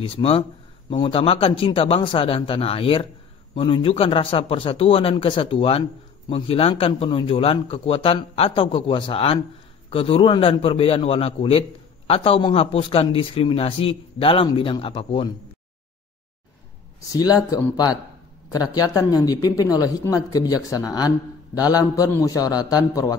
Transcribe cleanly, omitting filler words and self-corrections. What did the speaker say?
Mengutamakan cinta bangsa dan tanah air, menunjukkan rasa persatuan dan kesatuan, menghilangkan penonjolan kekuatan atau kekuasaan, keturunan dan perbedaan warna kulit, atau menghapuskan diskriminasi dalam bidang apapun. Sila keempat, kerakyatan yang dipimpin oleh hikmat kebijaksanaan dalam permusyawaratan perwakilan.